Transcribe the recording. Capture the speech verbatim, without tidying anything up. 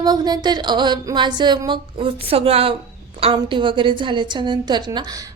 मग नंतर माझं मग सगळं आमटी वगैरे झाल्याच्या नंतर ना.